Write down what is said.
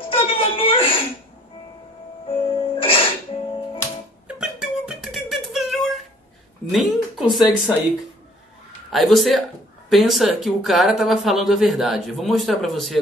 Tá no valor. Nem consegue sair. Aí você pensa que o cara tava falando a verdade. Eu vou mostrar pra você.